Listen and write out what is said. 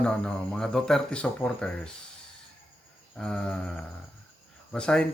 No, mga Duterte supporters. Basahin.